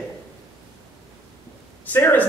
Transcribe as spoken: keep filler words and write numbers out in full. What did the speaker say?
Sarah's